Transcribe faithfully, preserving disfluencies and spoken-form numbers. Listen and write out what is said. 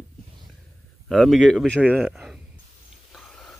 Now let me get, let me show you that.